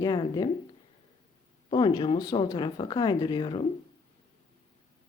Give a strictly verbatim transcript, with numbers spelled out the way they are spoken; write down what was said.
Geldim. Boncuğumu sol tarafa kaydırıyorum.